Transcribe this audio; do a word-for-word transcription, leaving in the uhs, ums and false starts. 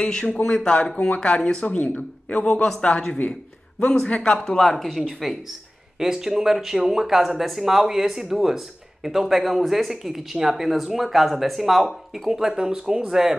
Deixe um comentário com uma carinha sorrindo. Eu vou gostar de ver. Vamos recapitular o que a gente fez. Este número tinha uma casa decimal e esse duas. Então pegamos esse aqui que tinha apenas uma casa decimal e completamos com um zero.